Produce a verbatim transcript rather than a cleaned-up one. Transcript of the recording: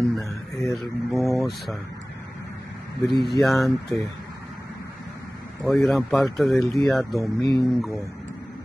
Hermosa, brillante. Hoy gran parte del día domingo.